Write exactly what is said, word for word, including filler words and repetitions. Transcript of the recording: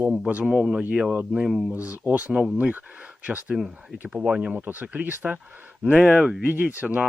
Безумовно, є одним з основних частин екіпування мотоцикліста. Не ведіться на